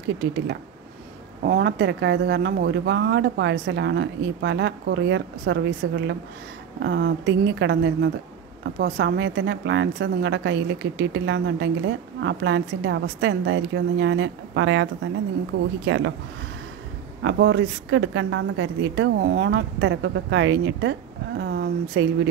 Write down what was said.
കിട്ടിയിട്ടില്ല. ഓണത്തിരക്കായത് കാരണം ഒരുപാട് പാഴ്സലാണ് ഈ പല കൊറിയർ സർവീസുകളിലും തിങ്ങിക്കിടന്നിരുന്നത്. അപ്പോൾ സമയത്തിന് പ്ലാന്റ്സ് നിങ്ങളുടെ കയ്യിൽ കിട്ടിയിട്ടില്ല എന്നുണ്ടെങ്കിൽ ആ പ്ലാന്റ്സിന്റെ അവസ്ഥ എന്തായിരിക്കുമെന്ന് ഞാൻ പറയാതെ തന്നെ നിങ്ങൾക്ക് ഊഹിക്കാമല്ലോ. അപ്പോൾ റിസ്ക് എടുക്കണ്ടെന്ന് കരുതിയിട്ട് ഓണം തിരക്കൊക്കെ കഴിഞ്ഞിട്ട് സെയിൽ വീഡിയോ.